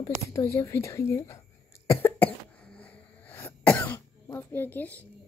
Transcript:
Sampai situ aja videonya. Maaf ya guys.